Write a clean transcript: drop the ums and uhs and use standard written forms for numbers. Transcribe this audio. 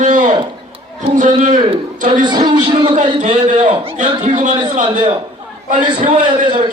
풍선을 저기 세우시는 것까지 돼야 돼요. 그냥 들고만 있으면 안 돼요. 빨리 세워야 돼요. 저렇게.